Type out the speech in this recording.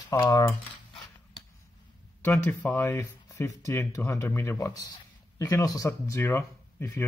are 25, 50 and 200 milliwatts. You can also set 0 if you